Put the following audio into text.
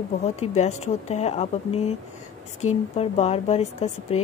बहुत ही बेस्ट होता है। आप अपनी स्किन पर बार बार इसका स्प्रे।